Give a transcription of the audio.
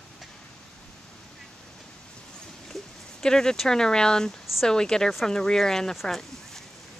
Get her to turn around so we get her from the rear and the front.